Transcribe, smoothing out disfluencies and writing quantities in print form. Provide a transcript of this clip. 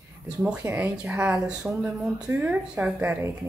Dus mocht je eentje halen zonder montuur, zou ik daar rekening